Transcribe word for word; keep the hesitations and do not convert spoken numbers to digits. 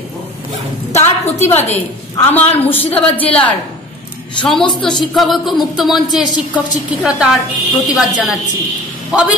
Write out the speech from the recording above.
তার প্রতিবাদে আমার মুর্শিদাবাদ জেলার সমস্ত শিক্ষক ঐক্য মুক্ত মঞ্চের শিক্ষক শিক্ষিকারা তার প্রতিবাদ জানাচ্ছি।